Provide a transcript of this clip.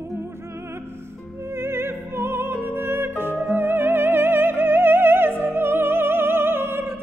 I wonne krzewy.